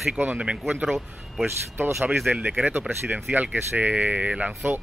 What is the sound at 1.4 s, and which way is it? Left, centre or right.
Speech, right.